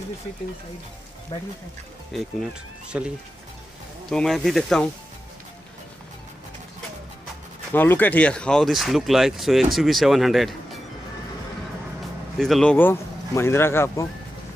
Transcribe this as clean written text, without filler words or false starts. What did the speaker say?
Sit inside. बैठिए। एक minute, चलिए तो मैं भी देखता हूँ। Now look at here how this look like. So XUV 700, this is the logo Mahindra का आपको।